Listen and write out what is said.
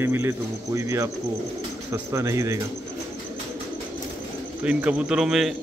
मिले तो वो कोई भी आपको सस्ता नहीं देगा। तो इन कबूतरों में।